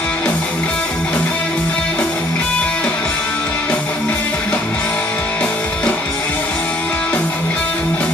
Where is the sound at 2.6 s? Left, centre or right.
Centre.